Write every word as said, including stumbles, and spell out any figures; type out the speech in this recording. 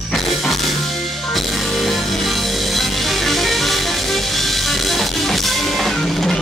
(no speech)